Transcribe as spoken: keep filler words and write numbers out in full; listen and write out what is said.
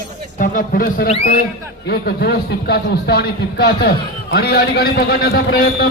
सामना पुढे सरकतोय. एक जोश तितकाच उत्साह आणि तितकाच आणि या ठिकाणी पकडण्याचा प्रयत्न.